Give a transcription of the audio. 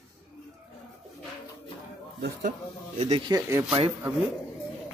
दोस्तों ये देखिए, ये पाइप अभी।